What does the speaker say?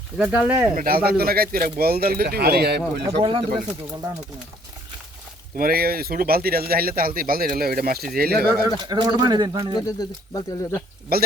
এটা ডালে। ডাল থাকতো না গাইতে করে বল ডাল দিতে। বললাম তো গেছে তো বললাম না। তোমার এই ছোট বালতিটা যদি হাইলে তো হালতি বালতিটা লয়, ওইটা মাছটি দিয়ে। এটা মোটো পানি দেন, পানি। বালতি। বালতি।